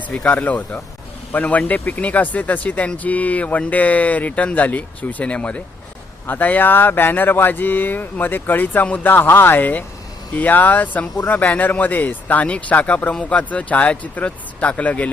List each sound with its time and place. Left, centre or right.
0.1 s speech: centre